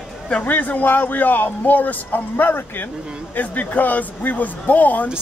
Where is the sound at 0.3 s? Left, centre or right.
Left.